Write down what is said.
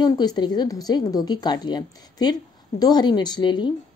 उनको इस तरीके से धो के काट लिया। फिर 2 हरी मिर्च ले ली।